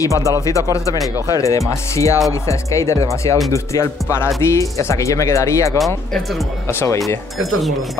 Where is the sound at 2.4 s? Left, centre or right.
Left.